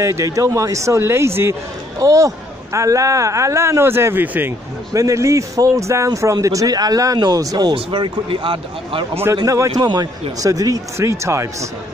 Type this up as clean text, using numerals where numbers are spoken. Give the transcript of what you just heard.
They don't want, it's so lazy. Oh, Allah knows everything. When a leaf falls down from the tree, Allah knows all. Just very quickly add, I want so, no, wait a moment. Yeah. So three types. Okay.